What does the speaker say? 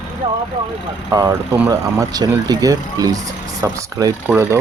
আর তোমরা আমার চ্যানেলটিকে প্লিজ সাবস্ক্রাইব করে দাও।